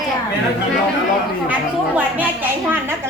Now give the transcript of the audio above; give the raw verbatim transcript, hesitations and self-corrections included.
อันซุ้มหวดแม่ใจห้อนนะก็